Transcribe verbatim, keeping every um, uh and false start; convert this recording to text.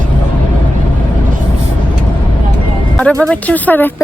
Arabada kimse rehber.